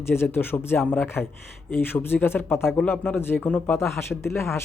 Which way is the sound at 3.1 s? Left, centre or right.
Left.